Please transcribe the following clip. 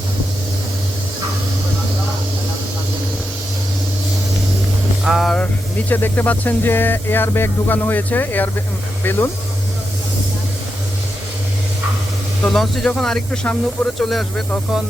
আর নিচে দেখতে পাচ্ছেন যে এয়ার ব্যাগ ঢুকানো হয়েছে, এয়ার বেলুন। তো লঞ্চটি যখন আরেকটু সামনে উপরে চলে আসবে তখন